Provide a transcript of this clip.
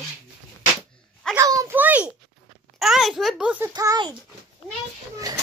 I got 1 point. Guys, we're both tied.